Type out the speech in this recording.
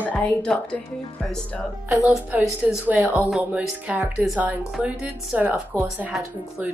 A Doctor Who poster. I love posters where all or most characters are included, so of course I had to include